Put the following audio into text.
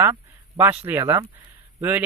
Başlayalım. Böyle.